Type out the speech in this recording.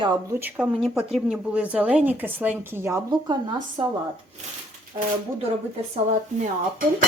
Яблучка. Мені потрібні були зелені кисленькі яблука на салат. Буду робити салат Неаполь.